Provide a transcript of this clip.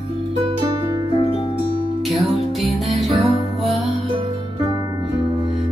겨울비 내려와.